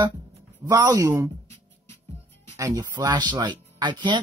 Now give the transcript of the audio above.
volume, and your flashlight. I can't